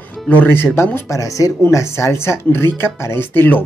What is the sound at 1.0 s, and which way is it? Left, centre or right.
Speech, left.